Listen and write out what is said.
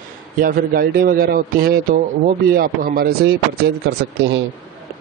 या फिर गाइडें वगैरह होती हैं तो वो भी आप हमारे से परचेज कर सकते हैं।